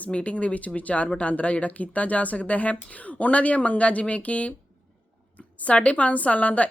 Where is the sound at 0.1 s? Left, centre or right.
Left.